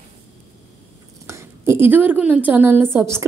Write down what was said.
ಇದುವರೆಗೂ ನನ್ನ ಚಾನಲ್ನ ಸಬ್ಸ್ಕ್ರೈಬ್.